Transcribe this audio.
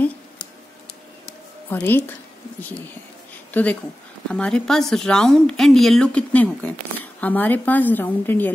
और एक ये है। तो देखो हमारे पास round and yellow कितने हो गए, हमारे पास round and yellow.